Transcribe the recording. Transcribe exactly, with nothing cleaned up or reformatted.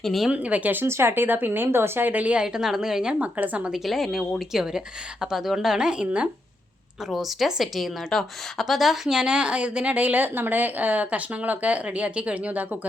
ഇനിയും vacation start ചെയ്താൽ പിന്നെയും ദോശ ഇഡലി ആയിട്ട് നടന്നു കഴിഞ്ഞാൽ മക്കൾ സമ്മതിക്കില്ല, എന്നെ ഓടിക്കും അവർ. അപ്പോൾ അതുകൊണ്ടാണ് ഇന്ന് റോസ്റ്റ് സെറ്റ് ചെയ്യുന്നത് കേട്ടോ. അപ്പോൾ അതാ ഞാൻ ഇതിനിടയിൽ നമ്മുടെ കഷ്ണങ്ങളൊക്കെ റെഡിയാക്കി കഴിഞ്ഞു. ഇതാ കുക്കർ.